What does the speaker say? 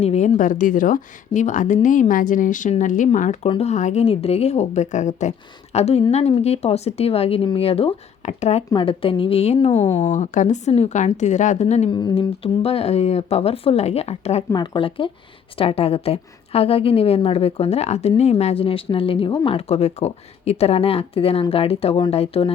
ನೀವೇನು ಬರೆದಿದ್ದೀರೋ ನೀವು ಅದನ್ನೇ ಇಮ್ಯಾಜಿನೇಷನ್ನಲ್ಲಿ ಮಾಡಿಕೊಂಡು ಹಾಗೆ ನಿದ್ರೆಗೆ ಹೋಗಬೇಕಾಗತ್ತೆ. ಅದು ಇನ್ನೂ ನಿಮಗೆ ಪಾಸಿಟಿವ್ ಆಗಿ ನಿಮಗೆ ಅದು ಅಟ್ರ್ಯಾಕ್ಟ್ ಮಾಡುತ್ತೆ. ನೀವೇನು ಕನಸು ನೀವು ಕಾಣ್ತಿದ್ದೀರಾ ಅದನ್ನು ನಿಮ್ಗೆ ತುಂಬ ಪವರ್ಫುಲ್ಲಾಗಿ ಅಟ್ರ್ಯಾಕ್ಟ್ ಮಾಡ್ಕೊಳ್ಳೋಕ್ಕೆ ಸ್ಟಾರ್ಟ್ ಆಗುತ್ತೆ. ಹಾಗಾಗಿ ನೀವೇನು ಮಾಡಬೇಕು ಅಂದರೆ ಅದನ್ನೇ ಇಮ್ಯಾಜಿನೇಷನಲ್ಲಿ ನೀವು ಮಾಡ್ಕೋಬೇಕು. ಈ ಥರನೇ ಆಗ್ತಿದೆ, ನಾನು ಗಾಡಿ ತೊಗೊಂಡಾಯಿತು.